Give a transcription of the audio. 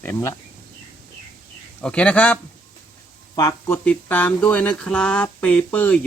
เต็มละ โอเคนะครับ ฝากกดติดตามด้วยนะครับเปเปอร์